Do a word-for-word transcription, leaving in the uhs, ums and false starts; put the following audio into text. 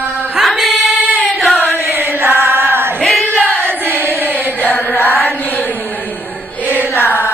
حميد لله الذي جراني إلى.